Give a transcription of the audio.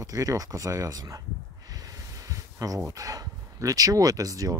Вот веревка завязана. Вот. Для чего это сделано?